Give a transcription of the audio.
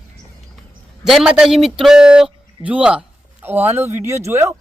જય માતાજી મિત્રો, જુઓ આનો વિડીયો જોયો.